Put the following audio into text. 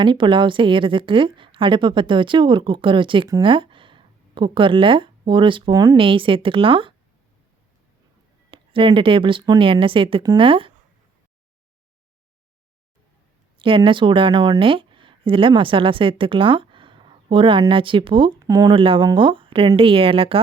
புலாவ் செய்கிறதுக்கு அடுப்பை பற்ற வச்சு ஒரு குக்கர் வச்சுக்கோங்க. குக்கரில் ஒரு ஸ்பூன் நெய் சேர்த்துக்கலாம். 2 டேபிள் ஸ்பூன் எண்ணெய் சேர்த்துக்குங்க. எண்ணெய் சூடான உடனே இதில் மசாலா சேர்த்துக்கலாம். ஒரு அன்னாச்சி பூ, 3 லவங்கம், 2 ஏலக்காய்.